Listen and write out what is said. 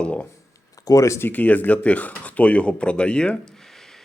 Користь тільки є для тих, хто його продає.